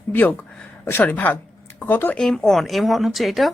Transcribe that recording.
বিয়োগ, সরি ভাগ কত? M1, M1 হচ্ছে এটা।